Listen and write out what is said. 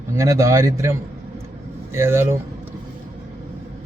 അങ്ങനെ ദാരിദ്ര്യം ഏതായാലും.